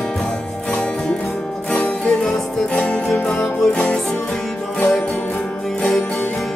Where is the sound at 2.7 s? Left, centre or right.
Left.